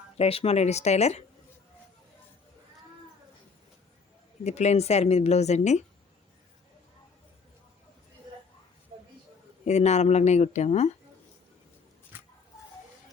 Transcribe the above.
Reshma ladies tailor. ఇది plain sari మీద blouse అండి. ఇది నార్మల్గానే కుట్టాము.